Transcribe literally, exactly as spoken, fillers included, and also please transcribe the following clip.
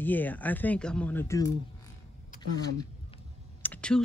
Yeah, I think I'm gonna do um, two.